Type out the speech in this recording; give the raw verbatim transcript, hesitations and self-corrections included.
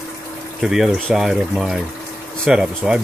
to the other side of my setup. So I